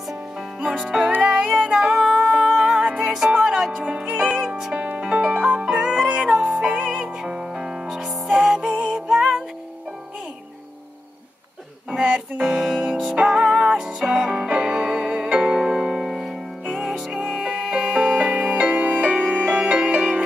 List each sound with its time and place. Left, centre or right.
0.1 s music: centre
3.8 s music: centre
4.5 s music: centre
4.7 s music: right
8.7 s music: centre
11.9 s music: centre
13.1 s music: centre